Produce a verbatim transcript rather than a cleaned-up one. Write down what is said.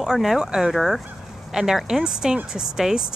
Or no odor, and their instinct to stay still.